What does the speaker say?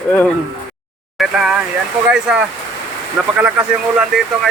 Wait lang ha. Yan po guys ha. Napakalakas yung ulan dito ngayon.